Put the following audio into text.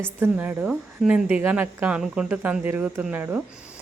చేస్తున్నాడు. నేను దిగనక్క అనుకుంటూ తను తిరుగుతున్నాడు.